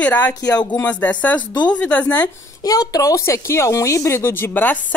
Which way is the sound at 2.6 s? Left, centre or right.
Left.